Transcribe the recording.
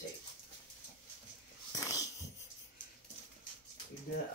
Tape.